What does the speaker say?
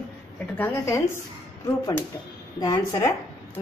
கேட்டிருக்காங்க. Hence prove பண்ணிட்டோம் இந்த ஆன்சரை.